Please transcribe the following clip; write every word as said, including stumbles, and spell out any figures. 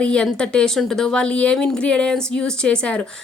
ఎంత టేస్ట్ ఉంటుందో, వాళ్ళు ఏం ఇంగ్రీడియంట్స్ యూజ్ చేశారు.